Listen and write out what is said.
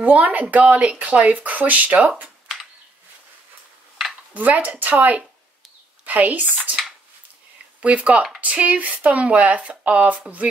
1 garlic clove crushed up, red Thai paste. We've got 2 thumb worth of root